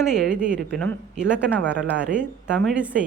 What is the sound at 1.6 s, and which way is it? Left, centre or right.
Speech, right.